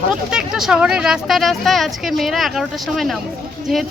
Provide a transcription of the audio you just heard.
প্রত্যেকটা শহরের রাস্তায় রাস্তায় আজকে মেয়েরা 11টার সময় নামবে, যেহেতু।